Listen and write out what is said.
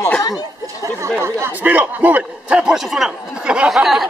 Speed up, move it. 10 push-ups now.